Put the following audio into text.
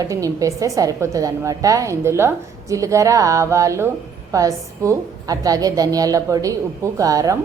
నింపేస్తే సరిపోతుంది అనమాట. ఇందులో జీలకర్ర, ఆవాలు, పసుపు, అట్లాగే ధనియాల పొడి, ఉప్పు, కారం.